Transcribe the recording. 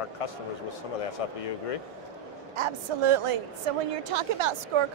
Our customers with some of that stuff. Do you agree? Absolutely. So when you're talking about scorecard,